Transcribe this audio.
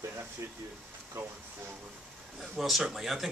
Benefit you going forward? Well, certainly. I think.